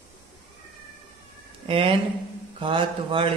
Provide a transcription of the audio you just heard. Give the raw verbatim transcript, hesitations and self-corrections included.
N ઘાત વાળી.